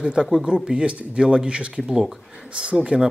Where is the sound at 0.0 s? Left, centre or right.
Centre.